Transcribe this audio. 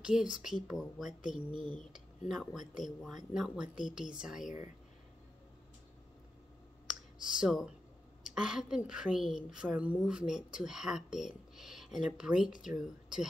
Gives people what they need, not what they want, not what they desire. So, I have been praying for a movement to happen and a breakthrough to